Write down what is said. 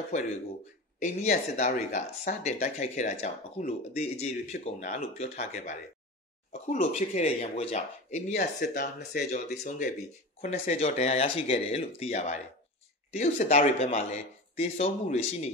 ဖွဲ့တွေကို အိန္ဒိယစစ်သားတွေက စတင်တိုက်ခိုက်ခဲ့တာကြောင့် အခုလိုအသေအကြေတွေဖြစ်ကုန်တာလို့ ပြောထားခဲ့ပါတယ်။အခုလိုဖြစ်ခဲ့တဲ့ရန်ပွဲကြောင့် အိန္ဒိယစစ်သား20ကျော်သေဆုံးခဲ့ပြီး 70ကျော်ဒဏ်ရာရရှိခဲ့တယ်လို့သိရပါတယ်။တရုတ်စစ်သားတွေဘက်မှလည်းသေဆုံးမှုတွေရှိနေ